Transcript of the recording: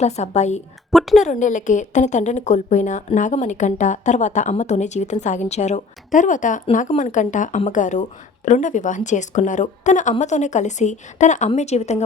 Class అబ్బాయి. పుట్టిన 2 ఏళ్లకే తన తండ్రిని కోల్పోయిన నాగమణికంఠ తర్వాత అమ్మతోనే జీవితం సాగించారు. తర్వాత నాగమణికంఠ అమ్మగారు రెండో వివాహం చేసుకున్నారు. తన అమ్మతోనే కలిసి తన అమ్మే జీవితంగా.